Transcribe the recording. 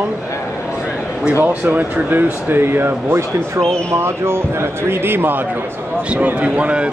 We've also introduced a voice control module and a 3D module. So if you want to